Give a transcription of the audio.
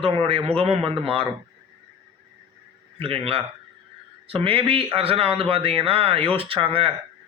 ஒருத்தவங்களுடைய முகமும் வந்து மாறும், ஓகேங்களா? ஸோ மேபி அர்ச்சனா வந்து பார்த்தீங்கன்னா யோசிச்சாங்க.